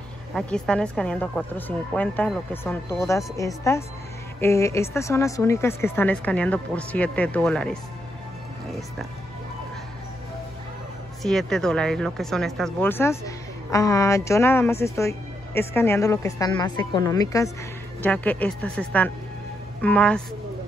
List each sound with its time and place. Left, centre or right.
0.3 s speech: centre
11.2 s speech: centre